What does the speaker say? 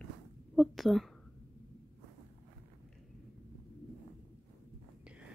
What the?